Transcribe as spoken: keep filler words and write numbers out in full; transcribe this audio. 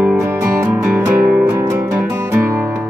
(no speech)